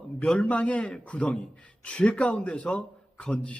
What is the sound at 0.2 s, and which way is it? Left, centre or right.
A man's voice, left.